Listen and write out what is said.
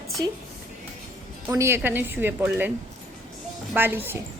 উনি এখানে শুয়ে পড়লেন বালিশে।